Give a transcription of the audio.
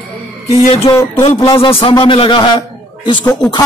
कि ये जो टोल प्लाजा सांबा में लगा है, इसको उखाड़।